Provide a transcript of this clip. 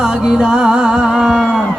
Águila.